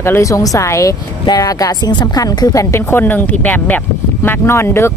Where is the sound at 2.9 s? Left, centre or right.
Left.